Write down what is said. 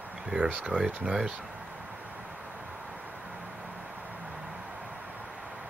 Clear sky tonight.